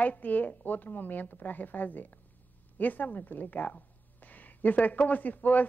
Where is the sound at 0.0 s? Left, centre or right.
Left.